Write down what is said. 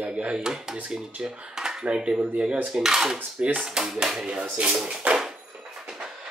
गया है ये, जिसके नीचे नाइट टेबल दिया गया, इसके नीचे एक स्पेस दी गई है यहाँ से वो।